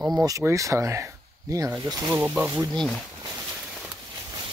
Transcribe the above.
Almost waist high, knee high, just a little above knee.